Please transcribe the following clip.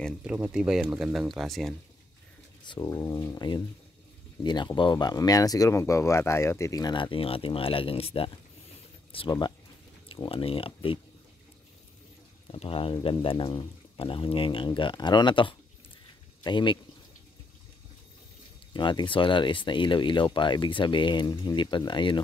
Ayan, pero matibay yan, magandang klase yan. So, ayun. Hindi na ako bababa. Mamaya na siguro magbababa tayo. Titingnan natin yung ating mga alagang isda sa baba, kung ano yung update. Napakaganda ng panahon ngayong araw na to. Tahimik. Yung ating solar is na ilaw-ilaw pa. Ibig sabihin, hindi pa, ayun.